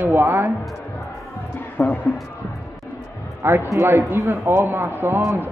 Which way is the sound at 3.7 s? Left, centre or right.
Right.